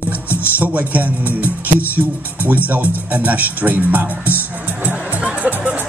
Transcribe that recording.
So I Can Kiss You Without an Ashtray Mouth.